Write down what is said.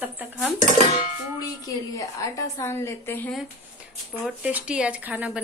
तब तक हम पूड़ी के लिए आटा सान लेते हैं। बहुत टेस्टी आज खाना बन।